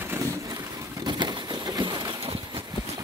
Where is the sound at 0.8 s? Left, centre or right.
Right.